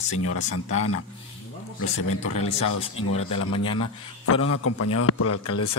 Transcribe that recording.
Señora Santa Ana. Los eventos realizados en horas de la mañana fueron acompañados por la alcaldesa.